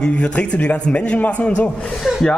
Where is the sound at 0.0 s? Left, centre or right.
Left.